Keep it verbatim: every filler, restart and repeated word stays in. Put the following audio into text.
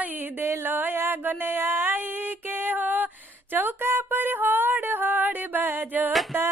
देलो आगन आई के हो, चौका पर हड़ हड़ बाजता।